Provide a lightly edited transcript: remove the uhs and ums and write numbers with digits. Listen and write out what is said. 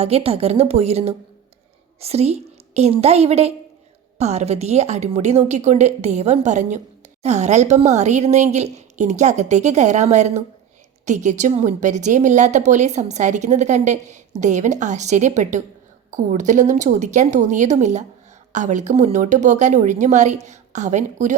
ആകെ തകർന്നു പോയിരുന്നു. ശ്രീ, എന്താ ഇവിടെ? പാർവതിയെ അടിമുടി നോക്കിക്കൊണ്ട് ദേവൻ പറഞ്ഞു. സാറല്പം മാറിയിരുന്നുവെങ്കിൽ എനിക്ക് അകത്തേക്ക് കയറാമായിരുന്നു. തികച്ചും മുൻപരിചയമില്ലാത്ത പോലെ സംസാരിക്കുന്നത് കണ്ട് ദേവൻ ആശ്ചര്യപ്പെട്ടു. കൂടുതലൊന്നും ചോദിക്കാൻ തോന്നിയതുമില്ല. അവൾക്ക് മുന്നോട്ടു പോകാൻ ഒഴിഞ്ഞുമാറി അവൻ ഒരു